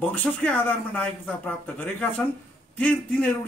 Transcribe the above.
वंशजकै आधारमा नागरिकता प्राप्त गरेका छन्, तिनीहरू।